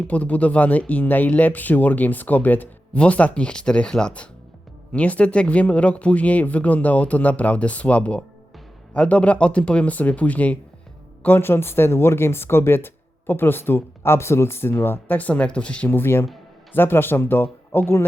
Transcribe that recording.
Podbudowany i najlepszy Wargames kobiet w ostatnich 4 lat. Niestety, jak wiemy, rok później wyglądało to naprawdę słabo. Ale dobra, o tym powiemy sobie później. Kończąc ten Wargames kobiet, po prostu Absolute Cinema, tak samo jak to wcześniej mówiłem, zapraszam do ogólnego.